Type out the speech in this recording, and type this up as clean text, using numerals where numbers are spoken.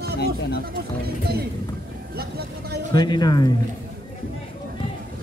9 29.